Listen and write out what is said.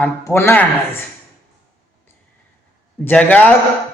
आणि पुन्हा आणायचं. जगात.